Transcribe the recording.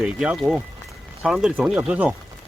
얘기하고 사람들이 돈이 없어서.